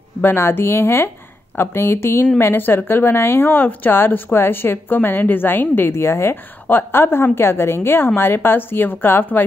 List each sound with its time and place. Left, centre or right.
0.2 s a woman's voice: left